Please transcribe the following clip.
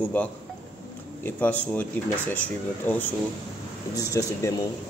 Go back, a password if necessary, but also this is just a demo.